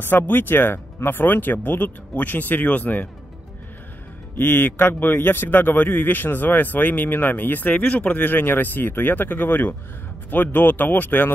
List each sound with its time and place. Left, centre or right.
0.0 s a man's voice: left
4.4 s a man's voice: left